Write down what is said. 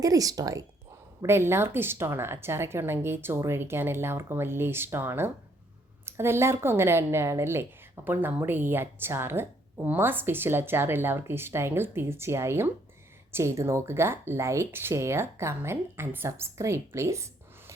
ഇഷ്ടമായി. ഇവിടെ എല്ലാവർക്കും ഇഷ്ടമാണ് അച്ചാറൊക്കെ ഉണ്ടെങ്കിൽ ചോറ് കഴിക്കാൻ എല്ലാവർക്കും വലിയ ഇഷ്ടമാണ്. അതെല്ലാവർക്കും അങ്ങനെ തന്നെയാണല്ലേ. അപ്പോൾ നമ്മുടെ ഈ അച്ചാർ, ഉമ്മ സ്പെഷ്യൽ അച്ചാർ എല്ലാവർക്കും ഇഷ്ടമായെങ്കിൽ തീർച്ചയായും ചെയ്തു നോക്കുക. Like, share, comment and subscribe please.